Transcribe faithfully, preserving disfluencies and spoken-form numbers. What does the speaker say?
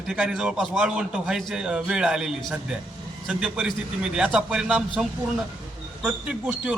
ठिकाणी जवळपास वाळवंट व्हायचे अ, वेळ आलेली सध्या सध्या परिस्थितीमध्ये. याचा परिणाम संपूर्ण प्रत्येक गोष्टीवर.